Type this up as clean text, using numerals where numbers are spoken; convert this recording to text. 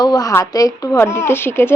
ও হাতে একটু ভর দিতে শিখেছে।